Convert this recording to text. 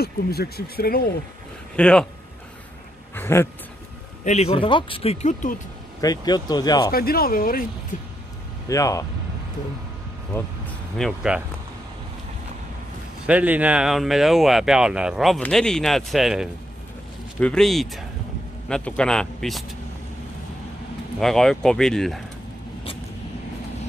Lõhkumiseks üks Renault. Jah. Et 4x2, kõik jutud. Kõik jutud jaa. Skandinaavia variant. Jaa. Vot nihuke. Selline on meil õuepealne RAV4, näed see hübriid natukene vist. Väga ökopill.